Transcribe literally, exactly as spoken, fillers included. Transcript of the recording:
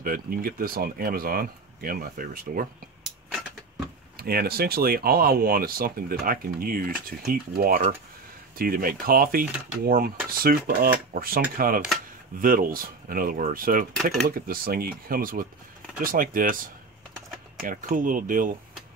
But you can get this on Amazon, again, my favorite store. And essentially, all I want is something that I can use to heat water, to either make coffee, warm soup up, or some kind of vittles, in other words. So take a look at this thing. It comes with just like this. Got a cool little deal.